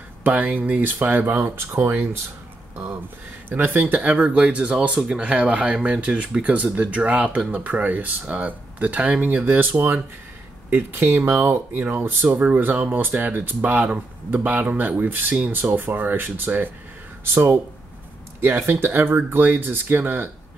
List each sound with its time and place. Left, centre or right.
0.2 s speech: right
3.4 s speech: right
9.4 s speech: right
12.3 s speech: right
18.7 s speech: right